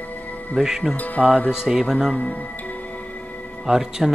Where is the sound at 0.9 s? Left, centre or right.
Left.